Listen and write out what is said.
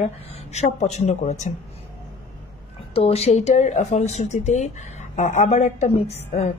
সব পছন্দ করেছেন। তো সেইটার ফলশ্রুতিতেই আবার একটা মিক্স।